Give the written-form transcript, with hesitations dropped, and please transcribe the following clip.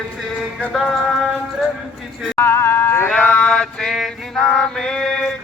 कदा ग्रंथिते जयाचे नामे.